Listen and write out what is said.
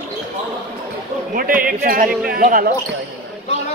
मोटे। लगा ल।